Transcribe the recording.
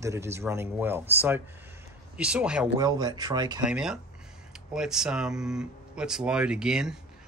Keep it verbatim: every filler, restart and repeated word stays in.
That it is running well. So you saw how well that tray came out. Let's um, let's load again.